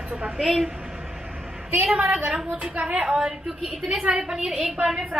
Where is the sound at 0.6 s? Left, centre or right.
Centre.